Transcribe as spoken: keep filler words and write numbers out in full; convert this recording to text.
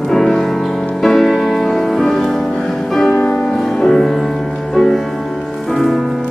(no speech)